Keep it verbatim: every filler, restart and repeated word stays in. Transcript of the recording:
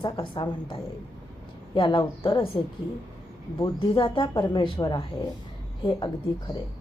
कसा म्हणता येईल? याला उत्तर असे की बुद्धिदाता परमेश्वर आहे हे अगदी खरे.